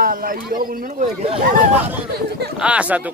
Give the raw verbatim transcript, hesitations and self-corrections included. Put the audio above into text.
Ah, satu.